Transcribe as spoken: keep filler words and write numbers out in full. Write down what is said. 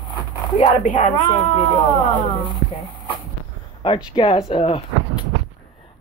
We got a behind the scenes video of all of this, okay? All right, you guys, uh,